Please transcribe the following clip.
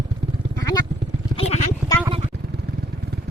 ทหารยักษ์อันนี้ทหารกลางอันนั้น